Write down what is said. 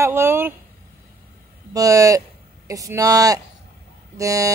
Load, but if not, then.